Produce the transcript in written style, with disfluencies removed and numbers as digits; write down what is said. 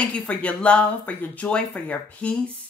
Thank you for your love, for your joy, for your peace.